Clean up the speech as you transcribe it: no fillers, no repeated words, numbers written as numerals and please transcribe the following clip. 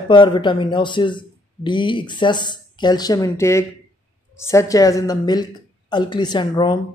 Hypervitaminosis D. Excess calcium intake, such as in the milk alkali syndrome.